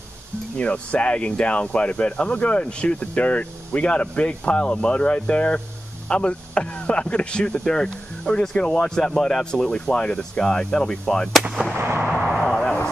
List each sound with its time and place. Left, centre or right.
0.6 s speech: left
11.8 s artillery fire: right
12.1 s a sound: centre